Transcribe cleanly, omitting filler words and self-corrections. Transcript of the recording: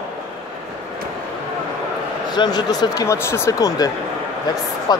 Słyszałem, że do setki ma 3 sekundy. Jak spadł.